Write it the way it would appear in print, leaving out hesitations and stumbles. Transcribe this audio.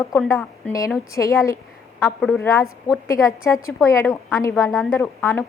నేను చేయాలి. అప్పుడు రాజ్ పూర్తిగా చచ్చిపోయాడు అని వాళ్ళందరూ.